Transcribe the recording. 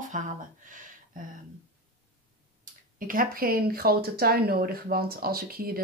Afhalen. Ik heb geen grote tuin nodig, want als ik hier